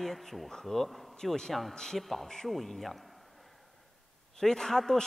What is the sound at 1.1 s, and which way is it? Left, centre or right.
Speech, centre.